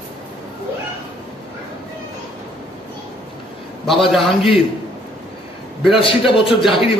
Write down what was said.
বাবা জাহাঙ্গীর 82টা বছর জাহিরি।